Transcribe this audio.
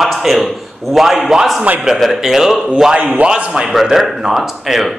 Ill. Why was my brother ill? Why was my brother not ill?